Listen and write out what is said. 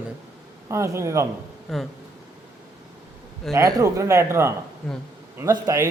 ആ, സുനീത വന്നു. ഡയറക്ടർ ഉഗ്രൻ ഡയറക്ടറാണ്. എന്നാൽ സ്റ്റൈൽ.